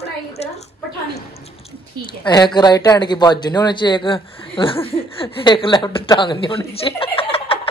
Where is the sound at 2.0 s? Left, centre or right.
Centre.